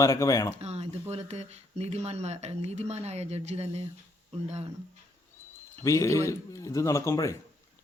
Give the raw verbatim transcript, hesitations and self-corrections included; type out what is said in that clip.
മാരൊക്കെ വേണം. ആ, ഇതുപോലത്തെ നീതിമാന്മാർ, നീതിമാനായ ജഡ്ജി തന്നെ ഉണ്ടാകണം. അപ്പോൾ ഈ ഇത് നടക്കുമ്പോഴേ.